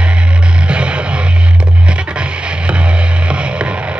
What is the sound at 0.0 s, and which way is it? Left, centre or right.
Music, right.